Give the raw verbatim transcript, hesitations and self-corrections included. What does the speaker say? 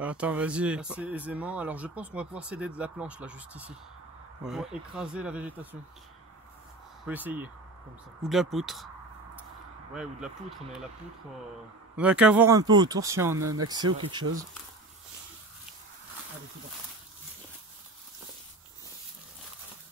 Attends, vas-y. Assez aisément. Alors je pense qu'on va pouvoir s'aider de la planche là, juste ici. Ouais. Pour écraser la végétation. On peut essayer, comme ça. Ou de la poutre. Ouais, ou de la poutre, mais la poutre... Euh... On a qu'à voir un peu autour si on a un accès ou Ouais. quelque chose. Allez, c'est bon.